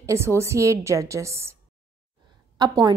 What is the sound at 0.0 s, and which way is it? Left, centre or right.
A woman's voice, right.